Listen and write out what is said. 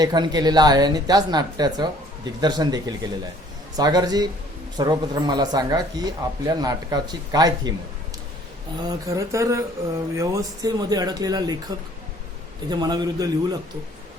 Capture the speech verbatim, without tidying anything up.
लेखन केलेलं आहे आणि त्याच नाट्याचं दिग्दर्शन देखील केलेलं आहे. सागरजी, सर्वप्रथम मला सांगा की आपल्या नाटकाची काय थीम होती? अ, खरं तर अ, व्यवस्थेमध्ये अडकलेला लेखक त्याच्या मनाविरुद्ध लिहू लागतो.